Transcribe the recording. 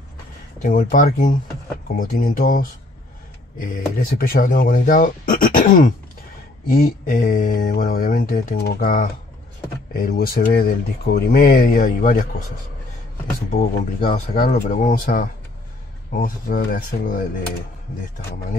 Tengo el parking, como tienen todos. El SP ya lo tengo conectado. Y bueno, obviamente tengo acá el USB del Discovery Media y varias cosas. Es un poco complicado sacarlo, pero vamos a tratar de hacerlo de esta manera.